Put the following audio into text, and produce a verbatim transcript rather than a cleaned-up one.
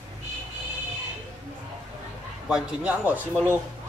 Vành chính nhãn của Shimano.